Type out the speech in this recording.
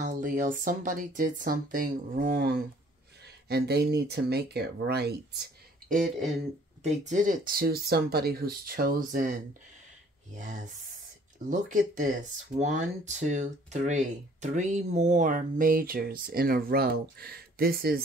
Leo, somebody did something wrong and they need to make it right. And they did it to somebody who's chosen. Yes. Look at this. 1, 2, 3. 3 more majors in a row. This is